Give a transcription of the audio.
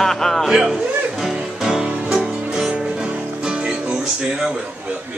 Yeah. Overstaying our welcome.